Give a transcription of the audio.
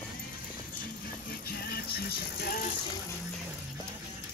(no speech)